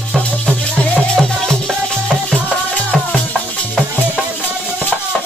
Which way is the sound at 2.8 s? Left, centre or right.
Centre.